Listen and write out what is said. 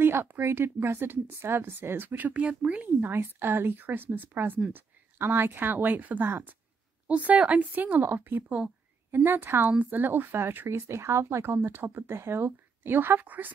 Upgraded resident services, which will be a really nice early Christmas present, and I can't wait for that. Also, I'm seeing a lot of people in their towns, the little fir trees they have like on the top of the hill, you'll have Christmas.